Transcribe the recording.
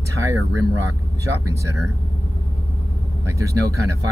Entire Rimrock Shopping Center. Like there's no kind of